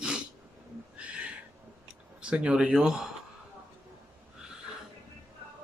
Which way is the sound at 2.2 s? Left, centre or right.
Centre.